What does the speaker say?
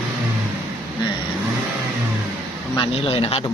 ประมาณนี้เลยนะครับ